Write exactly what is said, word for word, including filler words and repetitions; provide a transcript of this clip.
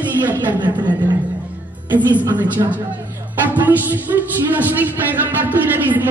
Niyatlarni tiladilar. Aziz onajon, oltmish uch yoshlik payg'ambar to'ylaringiz.